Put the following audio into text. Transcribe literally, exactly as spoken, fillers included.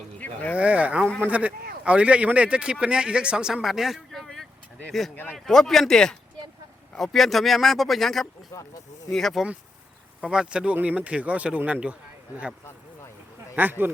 เออเอามันทันได้เอาเรื่อยๆอีกมันได้จะคลิปกันเนี้ยอีกสักสองสามบาทเนี้ย โอ้เปลี่ยนเตะ เอาเปลี่ยนเถอะแม่มาเพราะเป็นหยังครับ นี่ครับผม เพราะว่าสะดุ้งนี่มันถือก็สะดุ้งนั่นอยู่นะครับ ฮะรุ่น